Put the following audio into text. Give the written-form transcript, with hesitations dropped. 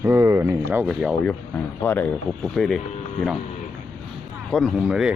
เออ นี่เราก็สิเอาอยู่ พอได้ก็ปุ๊บๆ เลยเด้พี่น้อง คนหุ่มเลยเด้